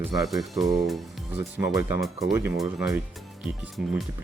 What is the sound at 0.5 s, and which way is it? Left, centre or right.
Speech, centre.